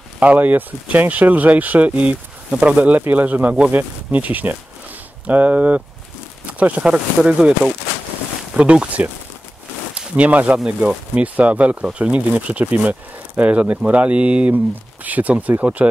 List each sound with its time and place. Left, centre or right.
0.2 s speech: right
6.4 s a sound: right
6.8 s speech: right
8.5 s speech: right